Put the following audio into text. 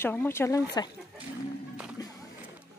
Cho mới cho lên sạch.